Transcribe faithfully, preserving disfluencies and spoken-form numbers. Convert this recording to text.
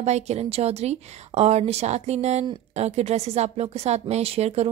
Bye Kiran Chaudhary और Nishat linen के dresses आप लोग के साथ मैं शेयर करूँ।